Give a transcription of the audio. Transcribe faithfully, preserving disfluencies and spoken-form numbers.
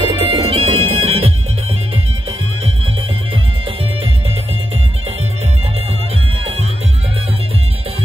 (no speech)